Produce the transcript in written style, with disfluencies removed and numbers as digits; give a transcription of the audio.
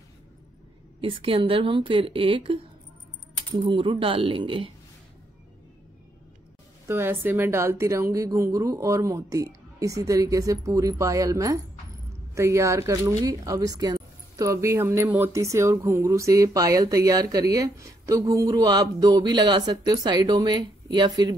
इसके अंदर हम फिर एक घुंघरू डाल लेंगे। तो ऐसे मैं डालती रहूंगी घुंघरू और मोती। इसी तरीके से पूरी पायल मैं तैयार कर लूंगी। अब इसके अंदर तो अभी हमने मोती से और घुंघरू से ये पायल तैयार करी है। तो घुंघरू आप दो भी लगा सकते हो साइडों में, या फिर।